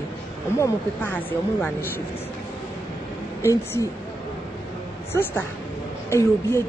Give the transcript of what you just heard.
Ɔmo a ɔmo pepa ha sɛ ɔmo run shift. Nti sister, ɛyɛ obi.